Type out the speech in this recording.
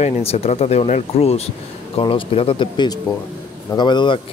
Se trata de Oneil Cruz con los Piratas de Pittsburgh. No cabe duda.